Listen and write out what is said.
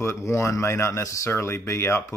1 may not necessarily be output